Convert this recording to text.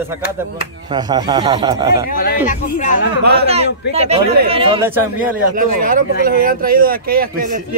Zacate, pues. Solo le echan miel y ya estuvo. La regaron porque les hubieran traído aquellas que.